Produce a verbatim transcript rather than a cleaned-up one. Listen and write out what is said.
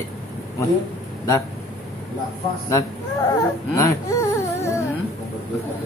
Dar. Dar. Dar. Hmm?